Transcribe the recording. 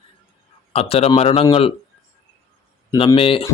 അത്തരം മരണങ്ങൾ നമ്മെ